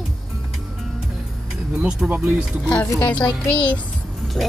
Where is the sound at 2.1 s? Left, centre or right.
Centre.